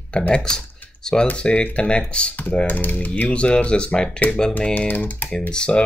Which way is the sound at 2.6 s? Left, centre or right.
Left.